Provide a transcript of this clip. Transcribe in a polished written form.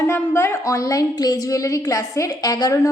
Number online clay jewellery ক্লাসের 11।